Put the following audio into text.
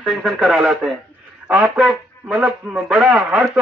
Sanction करा लाते हैं। आपको मतलब बड़ा हर्ष।